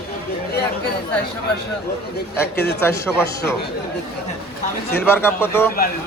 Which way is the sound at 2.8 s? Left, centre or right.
Centre.